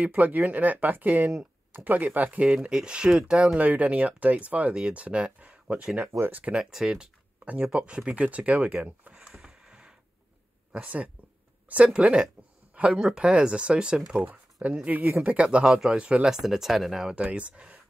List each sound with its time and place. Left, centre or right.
0.0 s speech: right
1.3 s a sound: right
1.9 s speech: right
3.5 s speech: right
6.1 s speech: right
6.5 s speech: centre
7.4 s speech: centre
9.1 s a sound: centre
10.7 s speech: right
14.2 s speech: right
15.2 s speech: centre
16.0 s speech: centre
16.3 s speech: centre
17.1 s speech: right